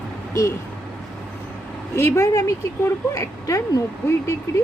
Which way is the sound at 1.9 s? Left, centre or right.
Left.